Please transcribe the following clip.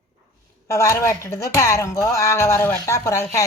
இப்போ வறுவட்டுடுது பாருங்கோ. ஆக வறுவட்டா பிறகு.